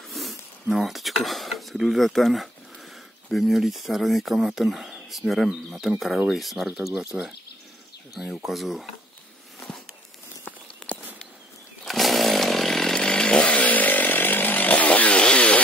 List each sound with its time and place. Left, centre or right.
0.1 s a sound: centre
0.7 s speech: centre
5.5 s speech: centre
8.3 s speech: centre
10.8 s a sound: centre
11.8 s chainsaw: centre; by 15.1 s left
15.1 s chainsaw: left